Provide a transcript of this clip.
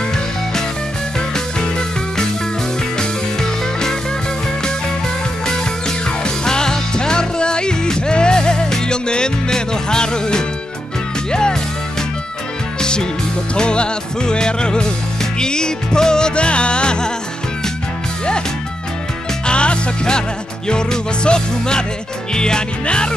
働いて4年目の春、 Yeah、仕事は増える一方だ、 Yeah、朝から夜遅くまで嫌になる。